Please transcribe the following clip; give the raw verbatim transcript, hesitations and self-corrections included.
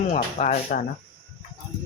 હું આપવા આવ્યો તા ને.